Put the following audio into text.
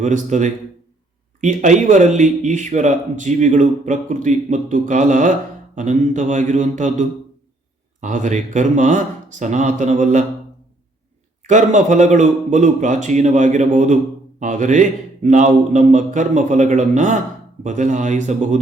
ವಿವರಿಸ್ತದೆ. ಈ ಐವರಲ್ಲಿ ಈಶ್ವರ, ಜೀವಿಗಳು, ಪ್ರಕೃತಿ ಮತ್ತು ಕಾಲ ಅನಂತವಾಗಿರುವಂತಹದ್ದು. ಆದರೆ ಕರ್ಮ ಸನಾತನವಲ್ಲ. ಕರ್ಮ ಫಲಗಳು ಬಲು ಪ್ರಾಚೀನವಾಗಿರಬಹುದು, ಆದರೆ ನಾವು ನಮ್ಮ ಕರ್ಮ ಫಲಗಳನ್ನು ಬದಲಾಯಿಸಬಹುದು.